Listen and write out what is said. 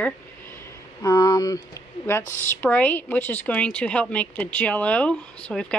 We got Sprite, which is going to help make the Jell-O. So we've got